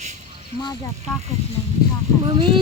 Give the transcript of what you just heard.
माझ्या ताकद नाही. मम्मी.